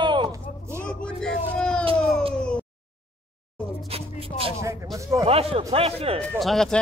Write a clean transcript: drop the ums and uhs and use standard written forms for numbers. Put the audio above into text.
Un puntito. Pressure, pressure. Changa.